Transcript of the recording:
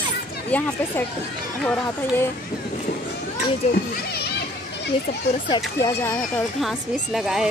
यहाँ पे सेट हो रहा था, ये जो भी ये सब पूरा सेट किया जा रहा था और घास वास लगाए।